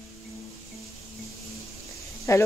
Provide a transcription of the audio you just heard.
Hello.